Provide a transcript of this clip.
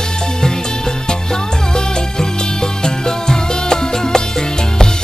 Hawa iki ngoro.